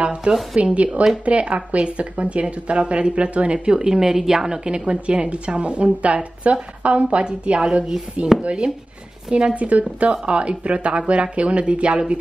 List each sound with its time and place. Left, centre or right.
0.0 s a sound: right
0.6 s speech: right
3.6 s a woman's voice: centre